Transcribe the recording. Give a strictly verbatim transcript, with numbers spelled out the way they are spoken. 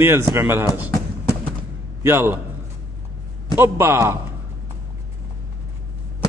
دانييلز بيعملهاش. يلا اوبا.